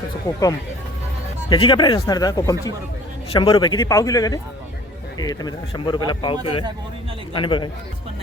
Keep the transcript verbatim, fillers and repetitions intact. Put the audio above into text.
कोकम, याची काय प्राईस असणार आता कोकमची? शंभर रुपये. किती, पाव किलो आहे का ते? ओके, तर मित्रांनो, शंभर रुपयाला पाव किलो आहे. आणि बघा.